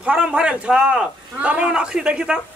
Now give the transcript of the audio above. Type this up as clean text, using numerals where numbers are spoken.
Form भरल छ तब अखनी देखी त।